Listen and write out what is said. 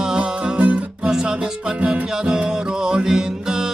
No sabes cuánto te adoro, linda.